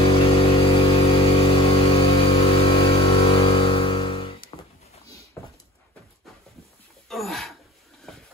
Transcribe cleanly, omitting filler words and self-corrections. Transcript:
Ugh.